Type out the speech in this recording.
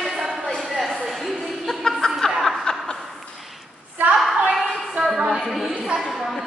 Up like this, like you think he can see that. Stop pointing, start running. You just have to run.